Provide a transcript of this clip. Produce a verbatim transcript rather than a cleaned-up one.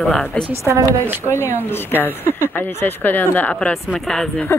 Lado. A gente tá, na verdade, escolhendo. Casa. A gente tá escolhendo a próxima casa.